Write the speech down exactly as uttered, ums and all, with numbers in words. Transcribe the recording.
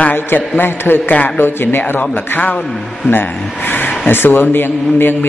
យចិត្តម៉េះ ធ្វើការដូចជាអ្នករំលខោនណា។ សួរនាង នាង។